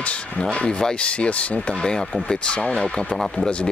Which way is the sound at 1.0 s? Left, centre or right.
Left.